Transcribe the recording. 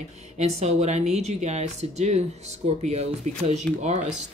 And so what I need you guys to do, Scorpios, because you are a